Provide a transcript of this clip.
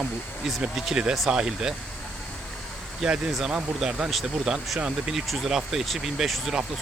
İzmir Dikili'de, sahilde. Geldiğiniz zaman buralardan, işte buradan şu anda 1300 lira hafta içi, 1500 lira hafta.